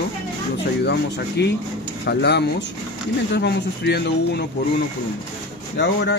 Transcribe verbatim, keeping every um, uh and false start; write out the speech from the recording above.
Nos ayudamos aquí, jalamos y mientras vamos sustituyendo uno por uno por uno. Y ahora.